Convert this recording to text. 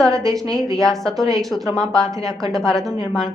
દ્વારા દેશની રિયાસતોને એક સૂત્રમાં બાંધીને અખંડ ભારતનું નિર્માણ.